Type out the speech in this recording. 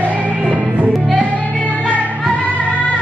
And you be like,